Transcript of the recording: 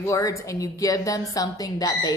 Rewards and you give them something that they